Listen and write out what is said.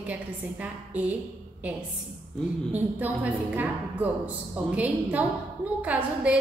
Que acrescentar ES. Então vai ficar goes, ok? Então, no caso dele,